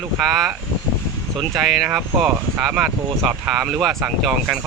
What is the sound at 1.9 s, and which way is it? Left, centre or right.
Speech, right.